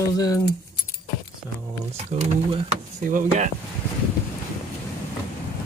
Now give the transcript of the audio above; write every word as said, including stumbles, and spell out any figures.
In. So let's go see what we got.